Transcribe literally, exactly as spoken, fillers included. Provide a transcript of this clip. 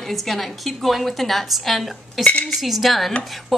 Is gonna keep going with the nuts, and as soon as he's done, what